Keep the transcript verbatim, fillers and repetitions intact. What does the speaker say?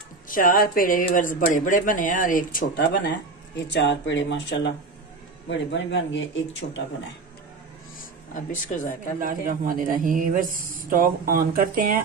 चार पेड़े व्यूअर्स बड़े बड़े बने हैं और एक छोटा बना है। ये चार पेड़े माशाल्लाह बड़े बड़े बन गए, एक छोटा बना है। अब इसको ज़ायका रहमान रहीम। Viewers stove on करते हैं।